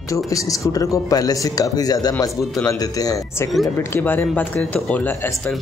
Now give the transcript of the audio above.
जो इस स्कूटर को पहले से काफ़ी ज़्यादा मजबूत बना देते हैं। सेकंड अपडेट के बारे में बात करें तो ओला S1।